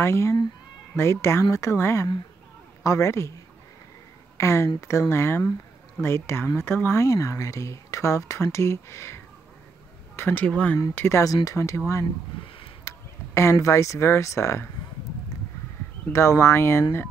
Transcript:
Lion laid down with the lamb already, and the lamb laid down with the lion already. 12/20/21, 2021, and vice versa. The lion